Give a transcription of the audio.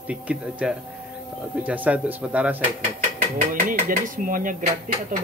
Dikit aja. Kalau untuk jasa untuk sementara saya gratis. Oh, ini jadi semuanya gratis atau?